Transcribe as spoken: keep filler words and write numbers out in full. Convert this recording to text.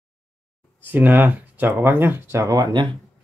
Xin uh, chào các bác nhé, chào các bạn nhé.